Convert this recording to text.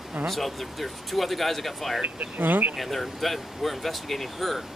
So there's two other guys that got fired, and we're investigating her.